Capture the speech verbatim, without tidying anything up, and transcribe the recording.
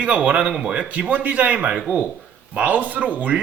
우리가 원하는 건 뭐예요? 기본 디자인 말고 마우스로 올려.